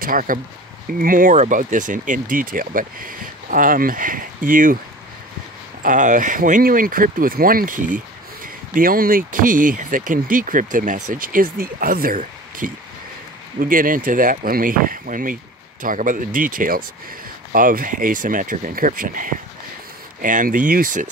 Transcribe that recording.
Talk more about this in detail, but when you encrypt with one key, the only key that can decrypt the message is the other key. We'll get into that when we talk about the details of asymmetric encryption and the uses.